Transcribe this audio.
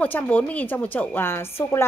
140.000 cho một chậu sô cô la.